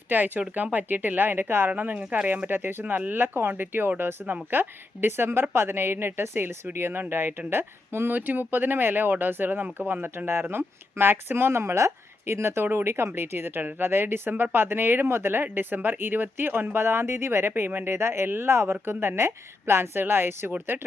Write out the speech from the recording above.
അയച്ചു കൊടുക്കാൻ പറ്റിയിട്ടില്ല. അതിന്റെ കാരണം നിങ്ങൾക്ക് അറിയാൻ പറ്റും. അത്യാവശ്യം നല്ല ക്വാണ്ടിറ്റി ഓർഡേഴ്സ് നമുക്ക് ഡിസംബർ 17-നിട്ട് സെയിൽസ് വീഡിയോ ഉണ്ടായിട്ടുണ്ട്. 330-ന് മേലെ ഓർഡേഴ്സുകൾ നമുക്ക് വന്നിട്ടുണ്ടായിരുന്നു. മാക്സിമം നമ്മൾ ഇന്നത്തോടുകൂടി കംപ്ലീറ്റ് ചെയ്തിട്ടുണ്ട്. അതായത് ഡിസംബർ 17 മുതൽ ഡിസംബർ 29-ാം തീയതി വരെ പേയ്മെൻറ്റ് ചെയ്ത എല്ലാവർക്കും തന്നെ പ്ലാൻസുകൾ അയച്ചു കൊടുത്ത്.